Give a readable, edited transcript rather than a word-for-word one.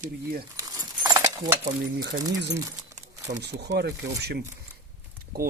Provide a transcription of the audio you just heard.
Є клапанний механізм, там сухарики. В общем,